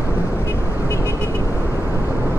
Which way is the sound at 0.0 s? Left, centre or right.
Left.